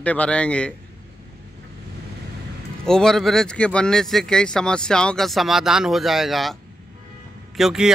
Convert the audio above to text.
भरेंगे। ओवरब्रिज के बनने से कई समस्याओं का समाधान हो जाएगा, क्योंकि।